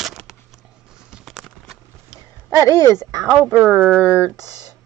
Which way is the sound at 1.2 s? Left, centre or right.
Centre.